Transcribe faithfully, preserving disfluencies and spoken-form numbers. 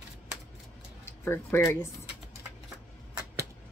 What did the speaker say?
For Aquarius.